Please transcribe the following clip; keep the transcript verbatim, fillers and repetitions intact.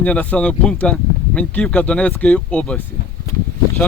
Населеного пункту Міньківка Донецької області.